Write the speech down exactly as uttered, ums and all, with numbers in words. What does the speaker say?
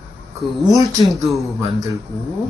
그 우울증도 만들고.